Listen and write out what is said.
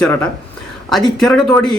అది తిరగతోడి.